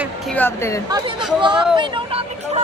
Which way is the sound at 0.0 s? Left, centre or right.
Centre.